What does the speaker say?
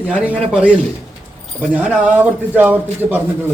ഞാനിങ്ങനെ പറയല്ലേ, അപ്പം ഞാൻ ആവർത്തിച്ച് ആവർത്തിച്ച് പറഞ്ഞിട്ടുള്ളത്.